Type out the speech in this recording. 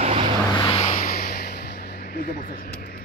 Deus abençoe.